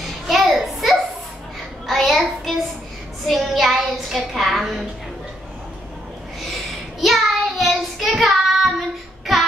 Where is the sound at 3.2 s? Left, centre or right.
Centre.